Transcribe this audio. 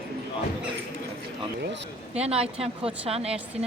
Anladım. Anlıyoruz. Ben Ayten Koçan, Ersin'in.